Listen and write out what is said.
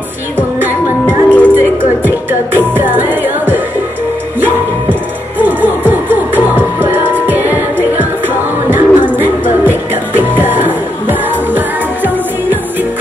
치고 날 만나게 될걸. 티까 티까 매력을 yeah. 푸푸푸푸푸 보여줄게. Pick up the phone, now or never. Pick up, pick up. 정신없이.